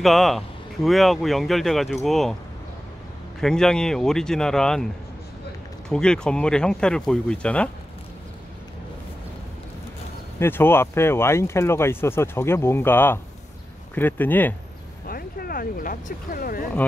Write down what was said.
가 교회하고 연결돼 가지고 굉장히 오리지널한 독일 건물의 형태를 보이고 있잖아. 근데 저 앞에 와인켈러가 있어서 저게 뭔가 그랬더니 와인켈러 아니고 라츠켈러래.